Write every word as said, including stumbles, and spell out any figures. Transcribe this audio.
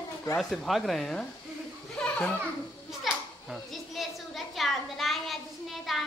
Class से भाग रहे हैं, हाँ? चलो। हाँ। जिसने सूरज चांद बनाया, जिसने।